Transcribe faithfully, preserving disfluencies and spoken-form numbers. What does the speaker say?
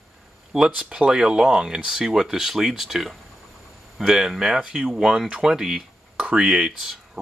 Let's play along and see what this leads to. Then Matthew one twenty creates